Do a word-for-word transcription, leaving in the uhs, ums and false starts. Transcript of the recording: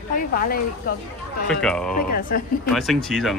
可以擺你個 Figure figure 上。擺星矢上。